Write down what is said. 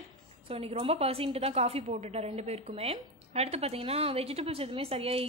So இன்றைக்கி ரொம்ப பசின்ட்டு தான் காஃபி போட்டுட்டேன் ரெண்டு பேருக்குமே. அடுத்து பார்த்தீங்கன்னா வெஜிடபிள்ஸ் எதுவுமே சரியாக.